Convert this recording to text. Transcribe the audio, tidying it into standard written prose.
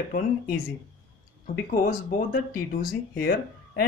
Electron easy, because both the T2C here and